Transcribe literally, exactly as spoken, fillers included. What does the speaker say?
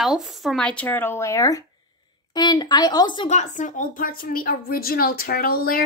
For my turtle lair. And I also got some old parts from the original turtle lair.